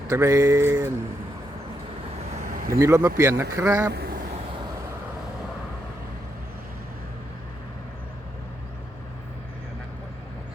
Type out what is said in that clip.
Train เดี๋ยวมีรถมาเปลี่ยนนะครับ